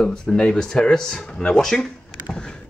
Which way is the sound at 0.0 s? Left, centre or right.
Centre.